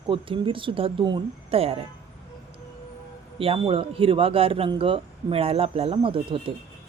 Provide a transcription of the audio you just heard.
कोथिंबीरसुद्धा धुवून तयार आहे. यामुळं हिरवागार रंग मिळायला आपल्याला मदत होते.